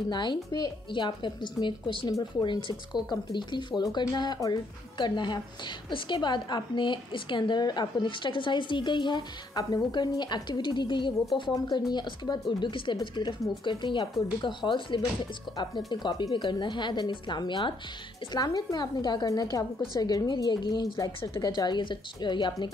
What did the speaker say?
9 पे या आपने अपने इसमें question number 4 and 6 को कम्प्लीटली फॉलो करना है और करना है। उसके बाद आपने इसके अंदर आपको नेक्स्ट एक्सरसाइज दी गई है, आपने वो करनी है, एक्टिविटी दी गई है वो परफॉर्म करनी है। उसके बाद उर्दू के सिलेबस की तरफ मूव करते हैं। ये आपको उर्दू का हॉल सिलेबस है, इसको आपने अपनी कॉपी पे करना है। Then इस्लामियात में आपने क्या करना है कि आपको कुछ सरगर्मियाँ दी गई हैं लाइक सदका जारिया, या आपने।